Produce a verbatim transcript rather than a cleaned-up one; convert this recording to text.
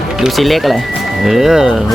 ดูซิเลขอะไร เออ